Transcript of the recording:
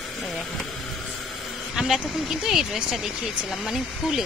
আমরা এতক্ষণ কিন্তু এই ড্রেসটা দেখিয়েছিলাম, মানে খুলে।